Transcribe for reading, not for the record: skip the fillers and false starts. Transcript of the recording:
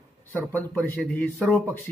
सरपंच परिषद ही सर्वपक्षीय.